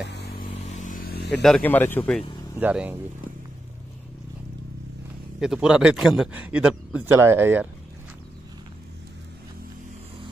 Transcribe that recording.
ये डर के मारे छुपे जा रहे हैं। ये तो पूरा रेत के अंदर इधर चला आया है यार।